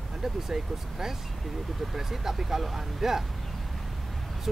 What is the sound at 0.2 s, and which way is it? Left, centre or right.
Speech, centre.